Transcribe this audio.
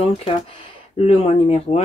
Donc le mois numéro 1.